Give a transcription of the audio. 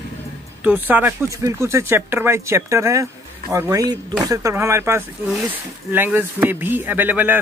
तो सारा कुछ बिल्कुल से chapter by chapter है। और वहीं दूसरी तरफ हमारे पास इंग्लिश लैंग्वेज में भी अवेलेबल है।